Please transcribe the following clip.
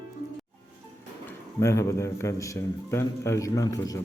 Merhaba değerli kardeşlerim. Ben Ercüment Hoca.